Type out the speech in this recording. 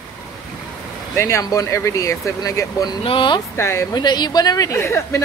Then you bun every day, so if you don't get bun this time. We don't eat bun every day.